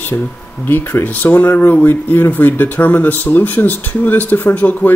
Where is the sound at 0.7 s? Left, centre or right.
Left.